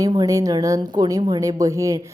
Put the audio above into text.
म्हणे नणंद, कोणी म्हणे बहीण.